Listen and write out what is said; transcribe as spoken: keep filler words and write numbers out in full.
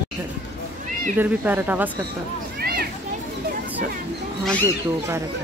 इधर भी पैरट आवाज़ करता है। हाँ देख दो पैरट।